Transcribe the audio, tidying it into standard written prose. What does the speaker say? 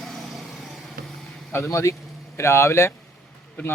അത് മതി. രാവിലെ ഒരു